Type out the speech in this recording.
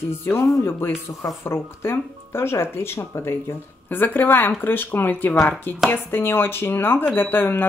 Изюм, любые сухофрукты тоже отлично подойдет. Закрываем крышку мультиварки. Теста не очень много, готовим на